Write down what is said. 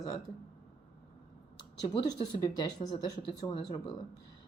Чи будеш ти собі вдячна за те, що ти цього не зробила?